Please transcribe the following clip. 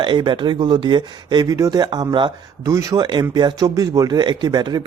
এই ব্যাটারিগুলো দিয়ে এই ভিডিওতে আমরা 200 এম্পিয়ার 24 ভোল্টের একটি ব্যাটারি।